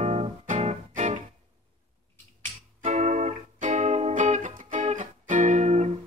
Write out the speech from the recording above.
(no speech)